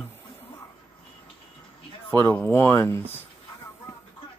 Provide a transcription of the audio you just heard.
For the ones.